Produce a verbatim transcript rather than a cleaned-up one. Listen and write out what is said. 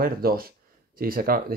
dos. Si se acaba,